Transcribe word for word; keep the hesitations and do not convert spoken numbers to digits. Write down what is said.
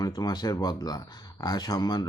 মাসের বদলা। আর সম্মান।